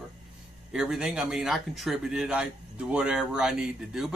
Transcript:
Everything. I mean, I contributed. I do whatever I need to do.